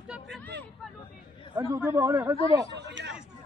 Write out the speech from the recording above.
Enzo, devant, allez, reste devant.